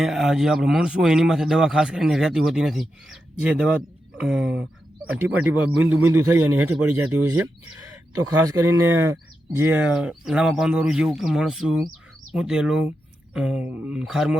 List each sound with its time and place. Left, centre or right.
0.0 s a man's voice: centre
8.6 s speech: right
9.6 s a man's voice: centre